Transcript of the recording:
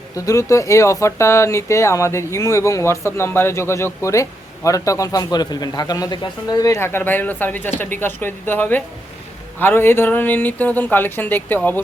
তো দ্রুত এই অফারটা নিতে আমাদের ইমো এবং হোয়াটসঅ্যাপ নাম্বারে যোগাযোগ করে অর্ডারটা কনফার্ম করে ফেলবেন। ঢাকার মধ্যে cash on delivery, ঢাকার বাইরে হলে সার্ভিস চার্জটা বিকাশ করে দিতে হবে। আরও এই ধরনের নিত্য নতুন কালেকশন দেখতে অবশ্যই।